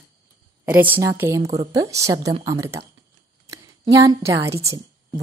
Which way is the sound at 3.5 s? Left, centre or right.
Centre.